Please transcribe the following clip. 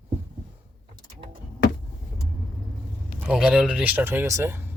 গাড়ি already start হয়ে গেছে।